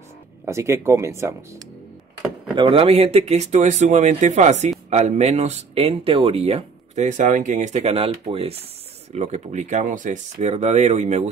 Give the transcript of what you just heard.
Así que comenzamos. La verdad, mi gente, que esto es sumamente fácil, al menos en teoría. Ustedes saben que en este canal, pues, lo que publicamos es verdadero y me gusta.